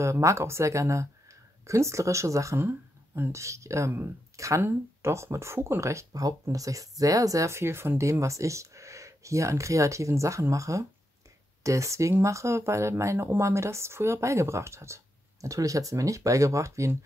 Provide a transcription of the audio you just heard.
Mag auch sehr gerne künstlerische Sachen und ich kann doch mit Fug und Recht behaupten, dass ich sehr, sehr viel von dem, was ich hier an kreativen Sachen mache, deswegen mache, weil meine Oma mir das früher beigebracht hat. Natürlich hat sie mir nicht beigebracht, wie ein